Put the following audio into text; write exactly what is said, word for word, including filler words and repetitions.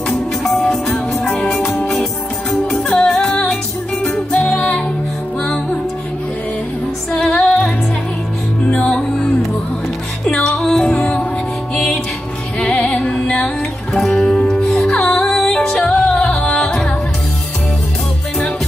I won't hesitate no more, no more. It cannot wait. I'm sure. Open up.